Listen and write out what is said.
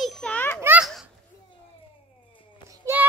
That. No. Yeah.